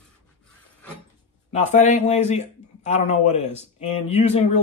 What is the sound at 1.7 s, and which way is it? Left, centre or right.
A man's voice, centre.